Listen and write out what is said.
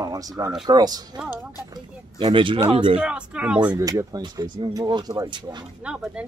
I want to sit down there. Curls. No, I don't got to stay here. Yeah, Major, no, you're good. Curls, curls. You're more than good. You have plenty of space. You can move over to the right. No, but then.